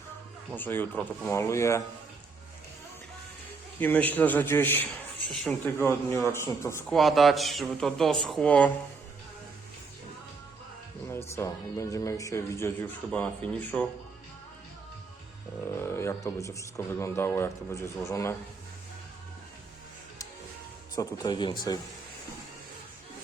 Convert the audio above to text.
Może jutro to pomaluję. I myślę, że gdzieś w przyszłym tygodniu zacznę to składać, żeby to doschło. No i co? Będziemy się widzieć już chyba na finiszu. Jak to będzie wszystko wyglądało, jak to będzie złożone. Co tutaj więcej?